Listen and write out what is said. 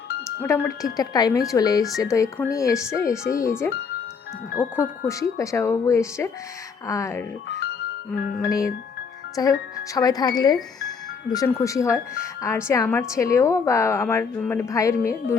মোটামুটি ঠিকঠাক টাইমেই চলে এসছে। তো এক্ষুনি এসছে, এসেই এই যে ও খুব খুশি, পেশাবাবু এসছে। আর মানে যাই হোক, সবাই থাকলে ভীষণ খুশি হয়। আর সে আমার ছেলেও বা আমার মানে ভাইয়ের মেয়ে।